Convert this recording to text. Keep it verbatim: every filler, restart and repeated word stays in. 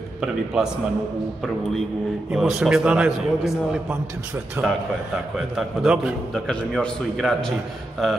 Prvi plasman u prvu ligu. Imao sam jedanaest godina, ali pamtim sve to. Tako je, tako je. Da. Tako da tu, da kažem, još su igrači da.